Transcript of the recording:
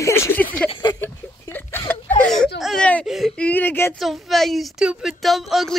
You're gonna get so fat, you stupid, dumb, ugly.